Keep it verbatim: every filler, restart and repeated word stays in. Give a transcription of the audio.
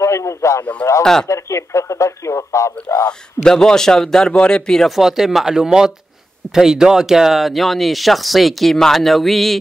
نزانم أو دركي بس بلكي وصابت. ده باشا درباره پیرفات معلومات پیدا کرد، یعنی شخصی که معنوی.